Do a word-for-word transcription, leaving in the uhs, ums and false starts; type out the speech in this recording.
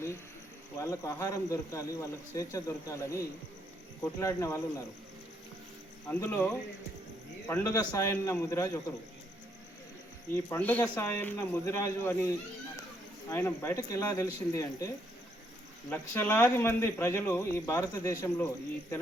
వాళ్ళకు ఆహారం దొరకాలి, వాళ్ళకు స్వేచ్ఛ దొరకాలని కొట్లాడిన వాళ్ళు ఉన్నారు. అందులో పండుగ సాయన్న ముదిరాజు ఒకరు. ఈ పండుగ సాయన్న ముదిరాజు అని ఆయన బయటకు ఎలా తెలిసింది అంటే, లక్షలాది మంది ప్రజలు ఈ భారతదేశంలో ఈ తెలంగాణ.